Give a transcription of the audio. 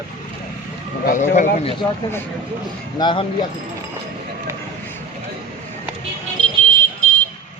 ওখানে না, এখন।